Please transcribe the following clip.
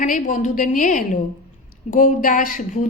এখানেই বন্ধুদের নিয়ে এলো। গৌরদাস, ভূ।